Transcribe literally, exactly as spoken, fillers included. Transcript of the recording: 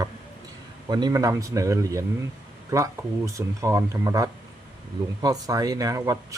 วันนี้มานำเสนอเหรียญพระครูสุนทรธรรมรัตน์หลวงพ่อไซนะวัด